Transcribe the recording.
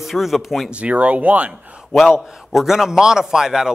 Through the point 0, 1. Well, we're going to modify that a